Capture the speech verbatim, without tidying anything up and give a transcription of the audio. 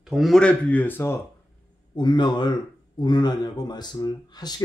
동물에 비유해서 운명을 운운하냐고 말씀을 하시게.